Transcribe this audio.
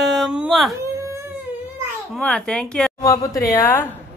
Muah. Muah, thank you. Muah Putri ya.